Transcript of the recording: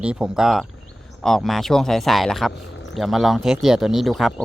นี้ผมก็ ออกมาช่วงสายๆแล้วครับ เดี๋ยวมาลอง test เหยื่อตัวนี้ดูครับ